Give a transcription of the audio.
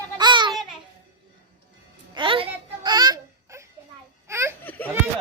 আমাদের তো বন্ধু।